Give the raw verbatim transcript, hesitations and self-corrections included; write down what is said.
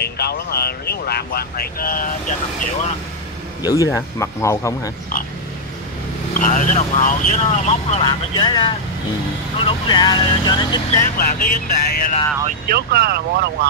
Tiền cao lắm mà nếu mà làm hoàn thiện trên năm triệu á. Dữ vậy hả? Mặt hồ không hả? Ờ, cái đồng hồ với nó móc nó làm nó chế đó. Ừ. Nó đúng ra cho nó chính xác là cái vấn đề là hồi trước á, mua đồng hồ.